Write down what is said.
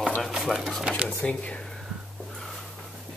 On that flex, which I think.